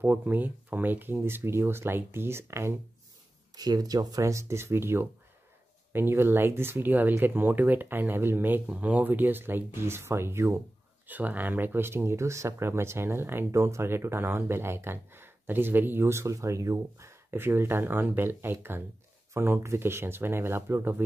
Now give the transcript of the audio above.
Support me for making these videos like these and share with your friends this video. When you will like this video, I will get motivated and I will make more videos like these for you. So I am requesting you to subscribe my channel and don't forget to turn on bell icon. That is very useful for you if you will turn on bell icon for notifications when I will upload a video.